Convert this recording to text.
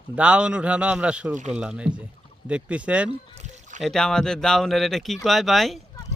দাউন উঠানো আমরা শুরু করলাম। এই যে দেখতেছেন, এটা আমাদের দাউনের, এটা কি কয় ভাই?